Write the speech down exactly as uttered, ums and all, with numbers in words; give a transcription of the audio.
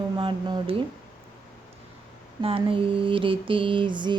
ಮಾಡಿ ನೋಡಿ. ನಾನು ಈ ರೀತಿ ಈಸಿ.